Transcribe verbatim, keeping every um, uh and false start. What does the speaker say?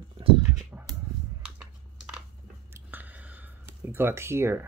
We got here.